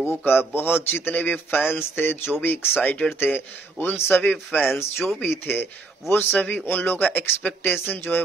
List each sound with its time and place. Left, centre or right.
0.2 s a man's voice: left
4.2 s speech: left
4.7 s a man's voice: left